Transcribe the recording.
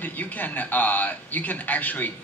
You can actually.